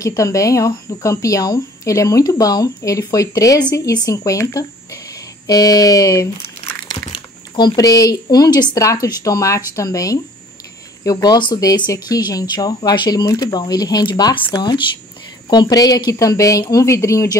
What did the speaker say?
Aqui também, ó, do Campeão. Ele é muito bom. Ele foi R$ 13,50. Comprei um de extrato de tomate também. Eu gosto desse aqui, gente, ó. Eu acho ele muito bom. Ele rende bastante. Comprei aqui também um vidrinho de